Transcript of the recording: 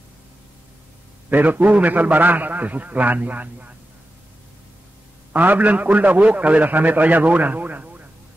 Pero tú me salvarás de sus planes. Hablan con la boca de las ametralladoras.